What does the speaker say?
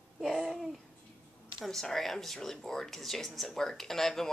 Yay! I'm sorry, I'm just really bored because Jason's at work and I've been